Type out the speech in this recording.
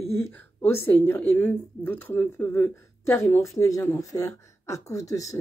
Au Seigneur, et même d'autres même peuvent carrément finir en enfer à cause de cela.